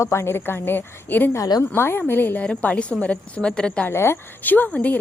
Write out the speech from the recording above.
பண்ணிருக்கான்னு. இருந்தாலும் மாயா மேல எல்லாரும் பழி சுமத்துறதால சிவா வந்து.